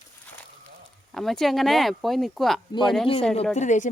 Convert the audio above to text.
അമ്മച്ചി അങ്ങനെ പോയി നിൽക്കുക. ഒത്തിരി ദേഷ്യം.